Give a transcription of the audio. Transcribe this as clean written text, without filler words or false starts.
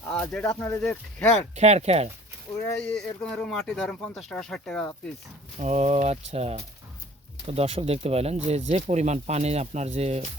আর যেটা আপনার এই যে খ্যাড়, খ্যাড় খ্যাড়, ওরা এরকম এরকম মাটি ধরেন 50 টাকা 60 টাকা পিস। ও আচ্ছা। তো দর্শক দেখতে পাইলেন যে যে পরিমাণ পানি আপনার যে।